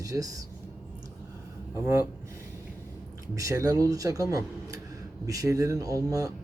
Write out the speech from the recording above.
Edeceğiz. Ama bir şeyler olacak ama bir şeylerin olma.